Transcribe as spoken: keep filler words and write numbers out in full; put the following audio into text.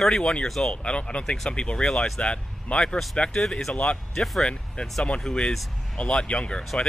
thirty-one years old. I don't, I don't think some people realize that. My perspective is a lot different than someone who is a lot younger. So I think